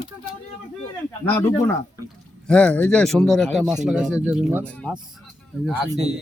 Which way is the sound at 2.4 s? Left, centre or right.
Centre.